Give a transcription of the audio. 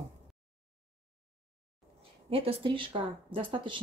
Эта стрижка достаточно